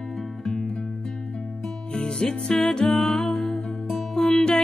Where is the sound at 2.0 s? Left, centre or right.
Left.